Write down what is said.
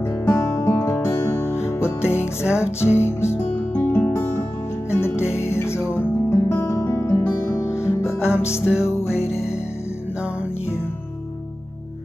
Well, things have changed and the day is old, but I'm still waiting on you.